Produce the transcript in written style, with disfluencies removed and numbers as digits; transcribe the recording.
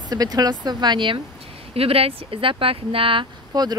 Sobie to losowaniem i wybrać zapach na podróż.